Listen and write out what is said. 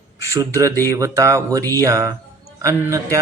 क्षुद्र देवता वरिया अन्न.